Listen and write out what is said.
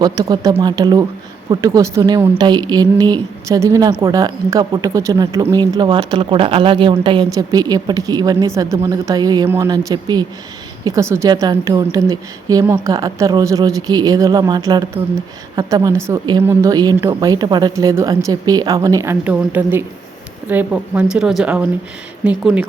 కొత్త కొత్త మాటలు పుట్టుకొస్తూనే ఉంటాయి. ఎన్ని చదివినా కూడా ఇంకా పుట్టుకొచ్చినట్లు మీ ఇంట్లో వార్తలు కూడా అలాగే ఉంటాయి అని చెప్పి ఎప్పటికీ ఇవన్నీ సర్దుమణుగుతాయో ఏమోనని చెప్పి ఇక సుజాత అంటూ ఉంటుంది. ఏమో అక్క, అత్త రోజు రోజుకి ఏదోలా మాట్లాడుతుంది, అత్త మనసు ఏముందో ఏంటో బయటపడట్లేదు అని చెప్పి అవని అంటూ ఉంటుంది. రేపు మంచి రోజు అవని, నీకు నీ.